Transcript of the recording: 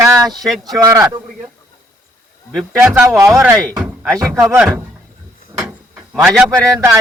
या शेत शिवारात बिबट्याचा वावर आहे अशी खबर माझ्यापर्यंत.